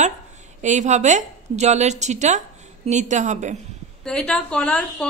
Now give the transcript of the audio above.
এইভাবে জলের ছিটা নিতে হবে। তো এটা করার পর।